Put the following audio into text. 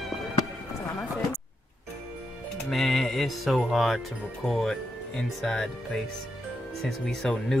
Man, it's so hard to record inside the place since we so new.